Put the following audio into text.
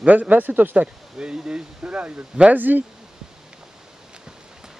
Va cet obstacle. Mais il est juste là. Vas-y.